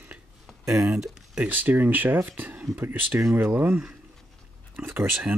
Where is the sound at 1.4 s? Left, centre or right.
Right.